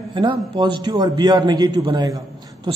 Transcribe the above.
है ना, पॉजिटिव और Br negative बनाएगा। तो।